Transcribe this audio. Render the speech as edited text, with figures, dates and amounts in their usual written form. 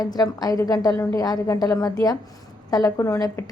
సాయంత్రం 5 గంటల నుండి 6 గంటల మధ్య తలకు నూనె పెట్టు.